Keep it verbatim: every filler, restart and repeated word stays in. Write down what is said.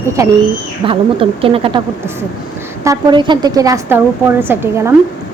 এখানেই ভালো মতন কেনাকাটা করতেছে। তারপরে এখান থেকে রাস্তার উপরের সাইডে গেলাম।